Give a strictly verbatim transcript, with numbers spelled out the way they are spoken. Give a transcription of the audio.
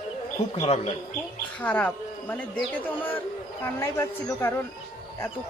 খুব খারাপ লাগে। খুব খারাপ, মানে দেখে তো আমার কান্নাই পাচ্ছিল, কারণ এত।